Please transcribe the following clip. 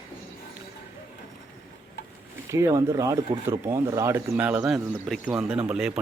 கீழே வந்து ராடு கொடுத்துருப்போம். அந்த ராடுக்கு மேலே தான் இந்த பிரிக்கு வந்து நம்ம லே.